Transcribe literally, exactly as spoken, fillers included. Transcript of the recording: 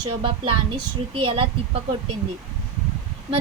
శోభ ప్లాన్ని శృతి ఎలా తిప్పికొట్టింది?